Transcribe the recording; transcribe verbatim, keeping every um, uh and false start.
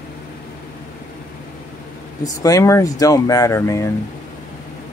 Disclaimers don't matter, man.